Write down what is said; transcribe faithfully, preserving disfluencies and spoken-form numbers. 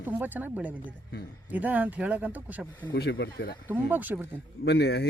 ತುಂಬ ಚೆನ್ನಾಗಿ ಬೆಳೆ ಬಂದಿದೆ. ಇದ ಅಂತ ಹೇಳಕ್ಕಂತೂ ಖುಷಿ ಪಡ್ತೀನಿ. ಖುಷಿ ಪಡ್ತೀರಾ? ತುಂಬ ಖುಷಿ ಪಡ್ತೀನಿ. ಬನ್ನಿ.